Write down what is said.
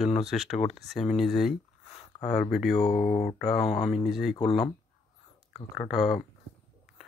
জন্য চেষ্টা করতেছি আমি নিজেই, আর ভিডিওটা আমি নিজেই করলাম। কাঁকড়াটা।